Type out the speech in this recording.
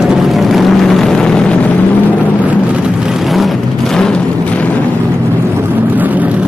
(no speech)